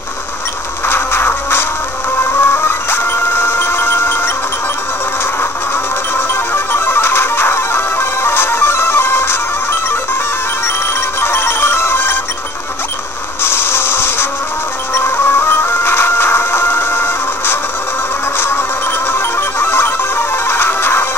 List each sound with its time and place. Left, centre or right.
0.8 s music: left
6.1 s music: left
11.1 s ringtone: left
13.4 s mechanisms: left
15.0 s music: left
19.1 s music: left